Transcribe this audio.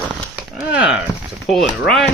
To pull it right